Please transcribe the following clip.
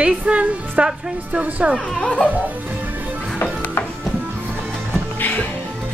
Jason, stop trying to steal the show.